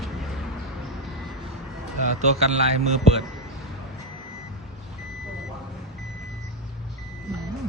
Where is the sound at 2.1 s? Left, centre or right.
Centre.